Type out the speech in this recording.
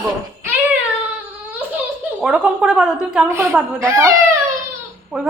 ওরকম করে বাঁধো, তুমি কেমন করে বাঁধবো দেখাও। ওই।